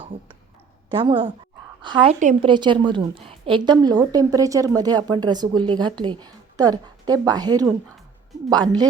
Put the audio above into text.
आहोत. त्यामुळं हाय टेम्परेचरमधून एकदम लो टेम्परेचरमध्ये आपण रसगुल्ले घातले तर ते बाहेरून बांधले.